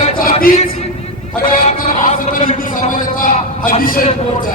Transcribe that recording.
आधीच खऱ्या अर्थानं हा सकल हिंदू समाजाचा हा निषेध मोर्चा.